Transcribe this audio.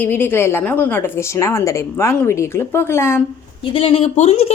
வீடியோக்கள் எல்லாமே உங்களுக்கு நோட்டிஃபிகேஷனாக வந்தடையும். வாங்க வீடியோக்குள்ளே போகலாம். இதில் நீங்கள் புரிஞ்சுக்க.